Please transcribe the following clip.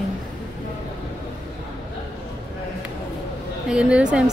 Lagi dulu.